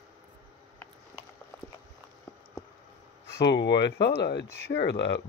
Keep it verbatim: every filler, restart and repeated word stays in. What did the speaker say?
So I thought I'd share that.